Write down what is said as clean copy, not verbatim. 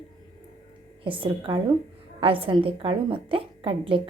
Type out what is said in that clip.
ಹೆಸರು ಕಾಳು, ಅಲಸಂದೆ ಕಾಳು ಮತ್ತು ಕಡಲೆ.